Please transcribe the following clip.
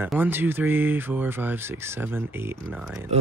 1, 2, 3, 4, 5, 6, 7, 8, 9.